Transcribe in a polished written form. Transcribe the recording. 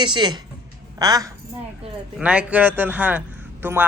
आ? नाही कळत. नाही कळत. हा तुम्हाला.